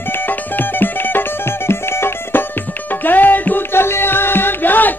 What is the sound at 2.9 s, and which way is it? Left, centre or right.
Music, left.